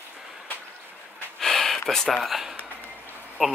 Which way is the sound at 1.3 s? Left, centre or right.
Centre.